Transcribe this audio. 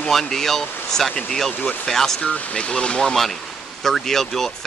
One deal, second deal, do it faster, make a little more money. Third deal, do it